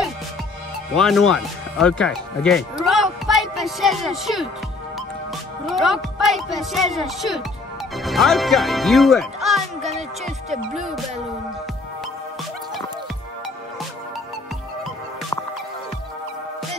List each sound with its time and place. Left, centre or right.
0.9 s speech: centre
5.7 s speech: centre
9.8 s music: right